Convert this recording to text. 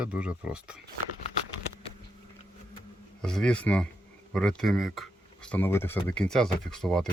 Дуже просто. Звісно, перед тим, як встановити все до кінця, зафіксувати.